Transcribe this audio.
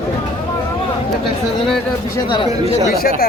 এটা 20,000।